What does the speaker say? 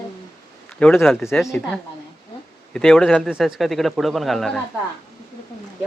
एवढंच घालतेस आहेस इथे? इथे एवढंच घालतेस आहेस का तिकडे पुढं पण घालणार आहे? आता.